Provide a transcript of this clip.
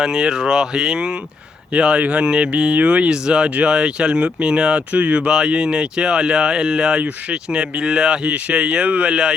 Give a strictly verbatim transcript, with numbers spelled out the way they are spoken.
Bismillahirrahmanirrahim. Ya eyyühen nebiyyü izâ câekel mü'minâtu yubayineke alâ ellâ yüşrikne billahi şeyyen ve lâ.